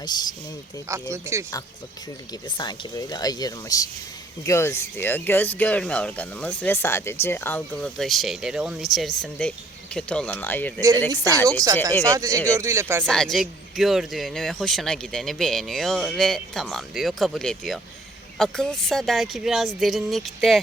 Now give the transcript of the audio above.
Neydi? Aklı kül. Aklı kül gibi sanki böyle ayırmış. Göz diyor. Göz görme organımız ve sadece algıladığı şeyleri onun içerisinde kötü olanı ayırt ederek Derinlik de yok zaten. Sadece gördüğüyle perdelenir. Sadece gördüğünü ve hoşuna gideni beğeniyor ve tamam diyor, kabul ediyor. Akılsa belki biraz derinlikte.